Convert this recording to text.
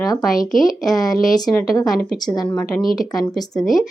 పైకి లేచినట్టుగా కనిపించదు అనమాట, నీట్గా కనిపిస్తుంది.